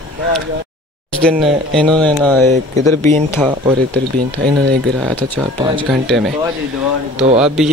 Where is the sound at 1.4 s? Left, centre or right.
Centre.